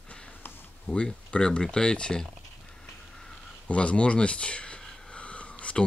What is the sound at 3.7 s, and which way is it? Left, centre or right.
Speech, left.